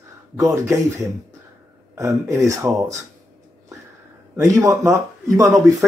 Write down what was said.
God gave him in his heart. Now you might not be